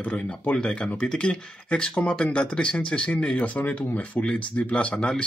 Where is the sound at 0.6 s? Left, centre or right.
Left.